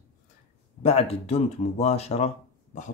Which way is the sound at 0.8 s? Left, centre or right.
Left.